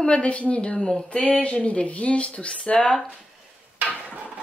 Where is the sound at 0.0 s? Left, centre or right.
Left.